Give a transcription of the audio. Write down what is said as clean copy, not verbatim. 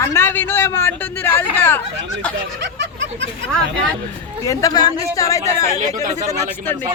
అన్నా విను ఏమో అంటుంది రాధిక. ఎంత ఫ్యామిలీ స్టార్ అయితే వెంకటేష్ నచ్చుతుంది.